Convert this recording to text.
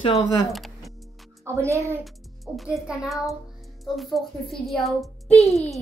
Hetzelfde. Abonneren op dit kanaal. Tot de volgende video. Peace!